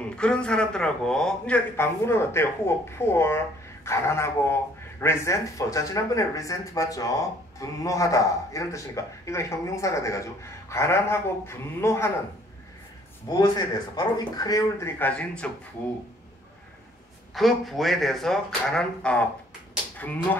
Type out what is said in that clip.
그런 사람들하고 이제 이 반군은 어때요? Who were poor, 가난하고 resentful. 자, 지난번에 resent 맞죠? 분노하다 이런 뜻이니까 이건 형용사가 돼가지고 가난하고 분노하는 무엇에 대해서? 바로 이 크레올들이 가진 저 부, 그 부에 대해서 분노.